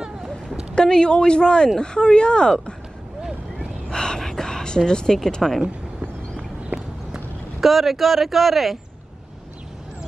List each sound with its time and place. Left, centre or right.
0.7 s speech: centre
3.9 s a woman's voice: centre
6.7 s horse: right
7.6 s speech: centre